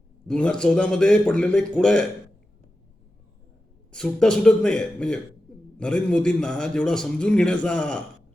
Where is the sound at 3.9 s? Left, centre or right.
Centre.